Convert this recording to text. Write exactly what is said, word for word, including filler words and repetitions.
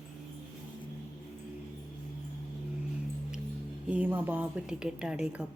ఇది మా బాబు టికెట్ ఆడే కప్పు.